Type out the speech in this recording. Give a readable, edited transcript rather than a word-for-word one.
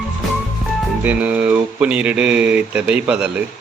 ಇಂದೇನು ಉಪ್ಪು ನೀರುಡು ಇತ್ತೆ ಬೇಯ್ಪದಲ್.